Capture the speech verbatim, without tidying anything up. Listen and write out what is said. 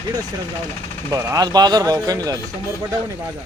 इकडं शिरसगावला. बरं, आज बाजार भाव कमी झाले. शंभर रुपये डाऊन आहे बाजार.